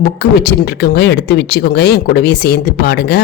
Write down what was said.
Book வச்சுட்டு இருக்கவங்க எடுத்து வச்சுக்கோங்க, என் கூடவே சேர்ந்து பாடுங்க.